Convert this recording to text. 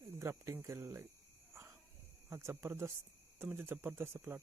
Grafting केलेलं आहे. हा जबरदस्त म्हणजे जबरदस्त प्लॉट.